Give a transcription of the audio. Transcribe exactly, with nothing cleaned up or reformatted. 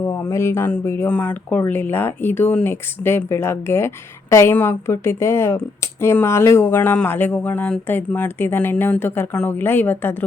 ಆಮೇಲೆ ನಾನು ವೀಡಿಯೋ ಮಾಡಿಕೊಳ್ಳಿಲ್ಲ. ಇದು ನೆಕ್ಸ್ಟ್ ಡೇ ಬೆಳಗ್ಗೆ ಟೈಮ್ ಆಗಿಬಿಟ್ಟಿದೆ. ಮಾಲಿಗೆ ಹೋಗೋಣ, ಮಾಲಿಗೆ ಹೋಗೋಣ ಅಂತ ಇದು ಮಾಡ್ತಿದ್ದ. ನಿನ್ನೆ ಅಂತೂ ಕರ್ಕೊಂಡು ಹೋಗಿಲ್ಲ, ಇವತ್ತಾದರೂ.